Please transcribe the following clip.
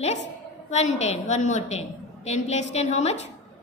Plus 1 10, one more 10. 10 plus 10 how much?